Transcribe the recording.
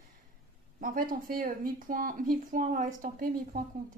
En fait, on fait mi-point estampé, mi-point compté.